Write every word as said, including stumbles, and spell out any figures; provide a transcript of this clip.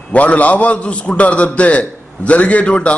వాళ్ళు లాభాలు చూసుకుంటారు తప్పితే జరిగేటువంటి.